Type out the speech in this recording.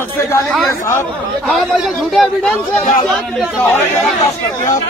से गाली दी है साहब। आप ऐसे झूठे एविडेंस है। करते हैं आप।